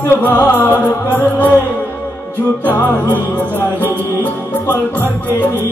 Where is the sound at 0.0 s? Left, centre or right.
Left.